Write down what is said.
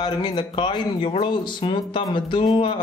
பாருங்க, இந்த காயின் எவ்வளோ ஸ்மூத்தாக மெதுவாக.